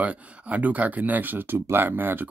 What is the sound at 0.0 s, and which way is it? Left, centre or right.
Speech, right.